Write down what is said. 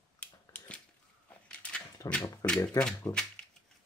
ठंडा कर लिया क्या हमको?